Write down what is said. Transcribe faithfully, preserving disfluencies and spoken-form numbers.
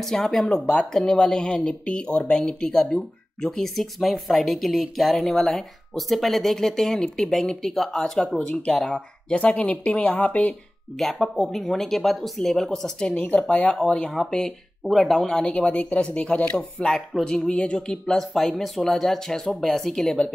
यहाँ पे हम लोग बात करने वाले हैं निफ्टी और बैंक निफ्टी का व्यू, जो कि सिक्स मई फ्राइडे के लिए क्या रहने वाला है। उससे पहले देख लेते हैं निफ्टी बैंक निफ्टी का आज का क्लोजिंग क्या रहा। जैसा कि निफ्टी में यहाँ पे gap up opening होने के बाद उस लेवल को सस्टेन नहीं कर पाया और यहाँ पे पूरा डाउन आने के बाद एक तरह से देखा जाए तो फ्लैट क्लोजिंग हुई है, जो कि प्लस फाइव में सोलह हज़ार छः सौ बयासी के लेवल पे।